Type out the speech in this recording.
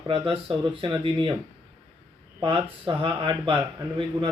अपराधास संरक्षण अधिनियम 5, 6, 8, 12 अन्वये गुन्हा.